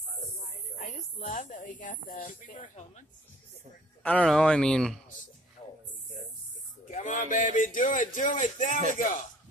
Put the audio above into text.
I just love that we got the. I don't know, I mean. Come on, baby, do it, do it. There we go.